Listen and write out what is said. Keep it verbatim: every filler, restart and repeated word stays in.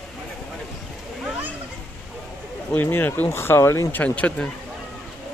Uy, mira, que un jabalí chanchote.